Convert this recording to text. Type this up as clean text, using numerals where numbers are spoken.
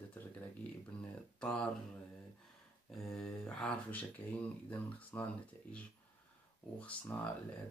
الركراكي ابن الدار، عارف واش كاين. إذا خصنا النتائج وخصنا.